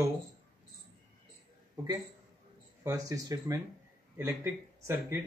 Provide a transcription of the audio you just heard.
Okay, first statement, electric circuit.